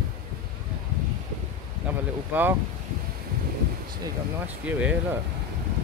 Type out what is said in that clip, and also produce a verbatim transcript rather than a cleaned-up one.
Another little bar. See, you've got a nice view here, look.